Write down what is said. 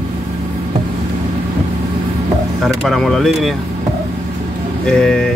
Ya reparamos la línea.